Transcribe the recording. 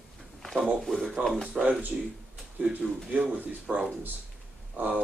Come up with a common strategy to deal with these problems.